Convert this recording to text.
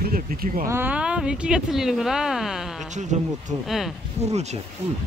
틀려, 미끼가. 아, 미끼가 틀리는구나. 며칠 전부터 네. 꿀을 재, 꿀.